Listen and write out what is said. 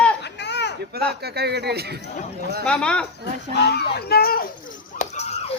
இப்பதான் கை கட்டி. மாமா. அண்ணா.